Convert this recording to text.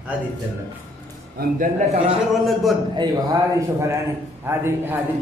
هذه الدلة. مدلة القشر ولا البن؟ أيوه هذه شوف الآن هذه.